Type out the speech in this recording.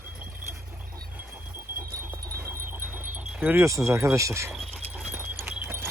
Görüyorsunuz arkadaşlar.